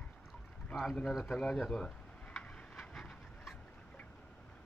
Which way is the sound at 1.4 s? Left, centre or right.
Centre.